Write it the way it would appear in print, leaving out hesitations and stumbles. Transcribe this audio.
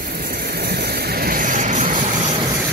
(no speech)